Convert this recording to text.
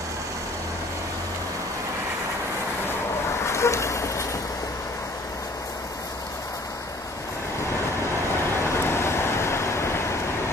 (no speech)